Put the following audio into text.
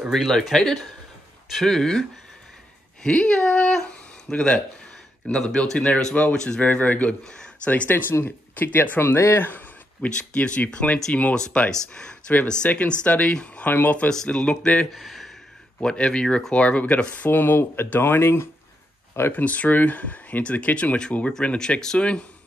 Relocated to here. Look at that. Another built in there as well, which is very, very good. So the extension kicked out from there, which gives you plenty more space. So we have a second study, home office, little nook there, whatever you require. But we've got a formal dining, opens through into the kitchen, which we'll whip around and check soon.